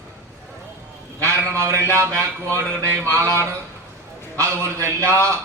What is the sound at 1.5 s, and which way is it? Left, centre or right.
A man's voice, right.